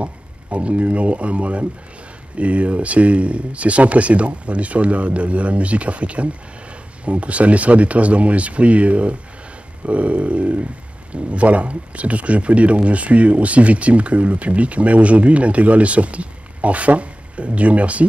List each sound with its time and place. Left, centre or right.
0.0 s speech: right